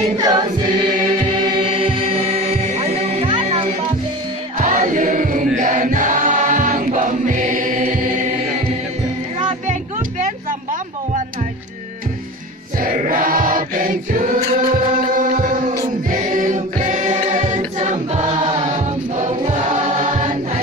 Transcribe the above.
Alungga nang bamme. Alungga nang bamme. Charapeng kum pen chambambo wan haitu. Charapeng kum pen chambambo wan